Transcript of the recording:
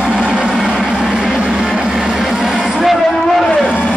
Seattle, are you ready?